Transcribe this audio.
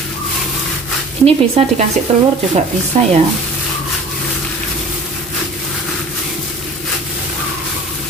Ini bisa dikasih telur juga bisa ya.